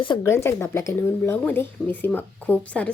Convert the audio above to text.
सगळ्यांच्या एकदा आपल्या काही नवीन ब्लॉगमध्ये मी सीमा खूप सारं.